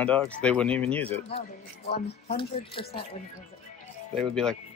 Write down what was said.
My dogs, they wouldn't even use it. No, they 100% wouldn't use it. They would be like,